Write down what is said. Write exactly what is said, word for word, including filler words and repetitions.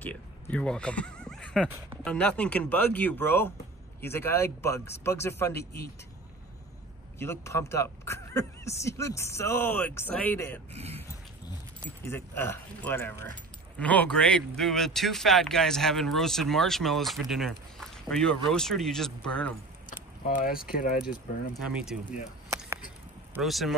You. You're welcome. Now nothing can bug you, bro. He's like, I like bugs. Bugs are fun to eat. You look pumped up, Chris. You look so excited. He's like, ugh, whatever. Oh, great. The two fat guys having roasted marshmallows for dinner. Are you a roaster or do you just burn them? Oh, as a kid, I just burn them. Yeah, me too. Yeah. Roasted